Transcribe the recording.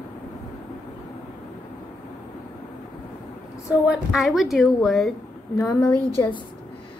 So what I would do would normally just